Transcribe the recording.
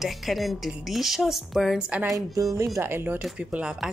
Decadent, delicious buns, and I believe that a lot of people have